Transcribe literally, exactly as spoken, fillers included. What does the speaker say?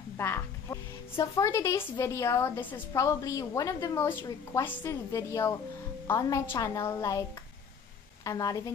Back. So for today's video, this is probably one of the most requested video on my channel. Like, I'm not even